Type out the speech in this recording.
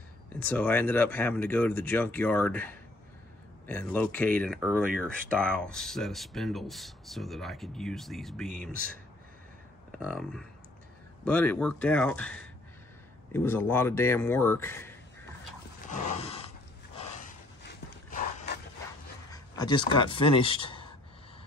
And so I ended up having to go to the junkyard and locate an earlier style set of spindles so that I could use these beams. But it worked out. It was a lot of damn work. I just got finished.